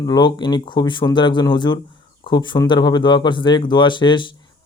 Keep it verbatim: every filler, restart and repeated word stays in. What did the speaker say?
লোক, ইনি খুবই সুন্দর একজন হুজুর, খুব সুন্দরভাবে দোয়া করছে। যাই হোক, দোয়া শেষ।